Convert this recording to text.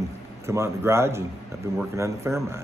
Come out in the garage and I've been working on the Fairmont.